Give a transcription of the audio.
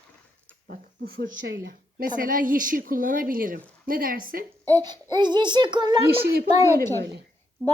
Bak bu fırçayla. Mesela yeşil kullanabilirim. Ne dersin? Yeşil kullanma. Yeşil yapıp böyle Ben yapayım. böyle.